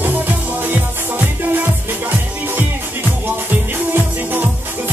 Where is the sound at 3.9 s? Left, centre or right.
Right.